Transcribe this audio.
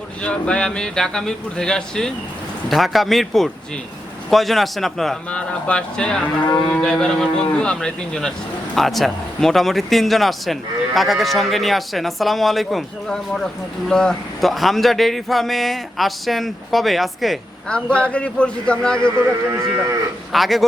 ভাই, আমি ঢাকা মিরপুর থেকে আসছি। ঢাকা মিরপুর। জি। কয়জন আসছেন আপনারা? আমার আব্বা আসছে, আমার ওই ড্রাইভার আমার বন্ধু, আমরা এই তিনজন আসছি। আচ্ছা, মোটামুটি তিনজন আসছেন, কাকাকে সঙ্গে নিয়ে আসছেন। আসসালামু আলাইকুম। আসসালামু রহমতুল্লাহ। তো হামজা ডেইরি ফার্মে আসছেন কবে? আজকে? আমরা আগেরই পরিচিত, আমরা আগে গরু একটা নিয়েছিলাম। আগে।